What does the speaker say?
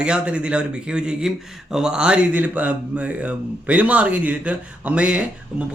അറിയാത്ത രീതിയിൽ അവർ ബിഹേവ് ചെയ്യുകയും ആ രീതിയിൽ പെരുമാറുകയും ചെയ്തിട്ട് അമ്മയെ.